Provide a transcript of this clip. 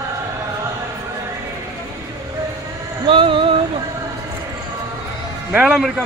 மேளம் இருக்கா?